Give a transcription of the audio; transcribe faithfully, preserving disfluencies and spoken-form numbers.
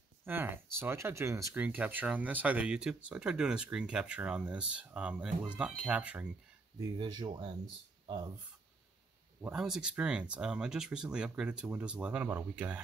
All right, so I tried doing a screen capture on this. Hi there, YouTube. So I tried doing a screen capture on this, um, and it was not capturing the visual ends of what I was experiencing. Um, I just recently upgraded to Windows eleven about a week and a